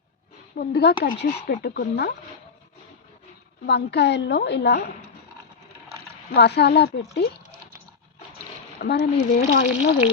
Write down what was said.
ముందుగా కట్ చేసి పెట్టుకున్న వంకాయల్లో ఇలా మసాలా పెట్టి మనం ఈ వేడి ఆయిల్లో వేయాలి.